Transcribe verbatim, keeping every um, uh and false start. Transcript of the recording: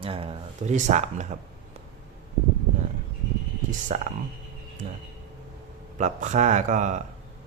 ตัวที่ สาม นะครับ ที่สามนะ ปรับค่าก็